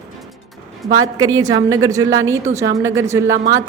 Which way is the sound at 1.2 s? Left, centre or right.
Centre.